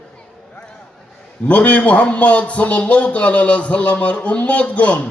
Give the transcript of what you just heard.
নবী মুহাম্মদ সাল্লাল্লাহু তাআলা আলাইহি সাল্লামের উম্মতগণ।